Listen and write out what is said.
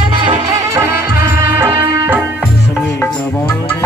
(no speech)